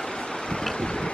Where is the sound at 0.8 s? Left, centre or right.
Left.